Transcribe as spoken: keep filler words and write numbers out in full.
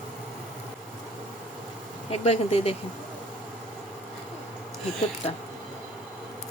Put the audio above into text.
একবার কিন্তু এই দেখেন ভিতরটা।